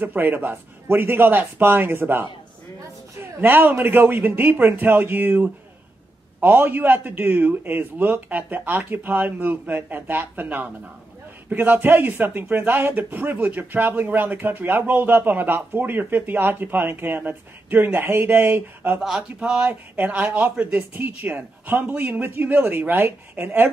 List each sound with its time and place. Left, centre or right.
0.0 s speech: right
18.9 s speech: centre
19.7 s speech: right